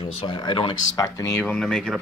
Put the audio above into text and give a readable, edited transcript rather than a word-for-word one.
So I don't expect any of them to make it up.